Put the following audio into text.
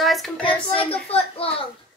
Size comparison. That's like a foot long.